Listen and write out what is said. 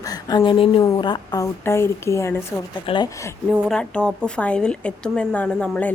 അങ്ങനെ നൂറ ഔട്ടായിരിക്കുകയാണ് സുഹൃത്തുക്കളെ. നൂറ ടോപ്പ് 5-ൽ എത്തുമെന്നാണ് നമ്മൾ.